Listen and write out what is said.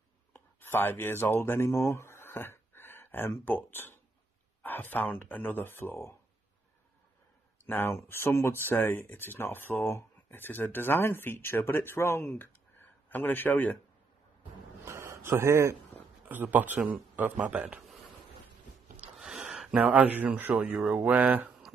5 years old anymore. But I have found another flaw. Now, some would say it is not a flaw, it is a design feature, but it's wrong. I'm going to show you. So here is the bottom of my bed. Now, as I'm sure you're aware,